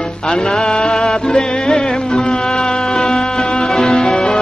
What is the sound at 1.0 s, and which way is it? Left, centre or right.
Music, centre.